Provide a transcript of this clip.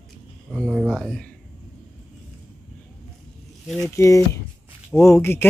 Ono iwake. Ini iki. Oh, iki.